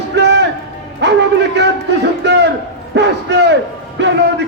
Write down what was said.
আওয়ামী লীগের দূষকদের প্রশ্নে গণ।